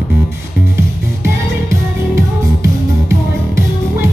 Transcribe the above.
Everybody knows from a point away.